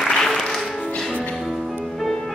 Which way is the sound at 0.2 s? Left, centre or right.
Centre.